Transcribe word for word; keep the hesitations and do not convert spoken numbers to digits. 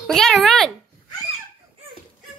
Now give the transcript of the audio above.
We gotta run.